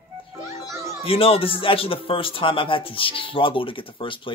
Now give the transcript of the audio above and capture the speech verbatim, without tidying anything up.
You know, this is actually the first time I've had to struggle to get to first place.